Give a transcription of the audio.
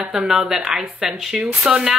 Let them know that I sent you. So now